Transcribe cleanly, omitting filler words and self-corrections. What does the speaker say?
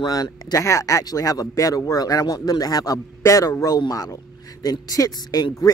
Run to actually have a better world. And I want them to have a better role model than tits and grits.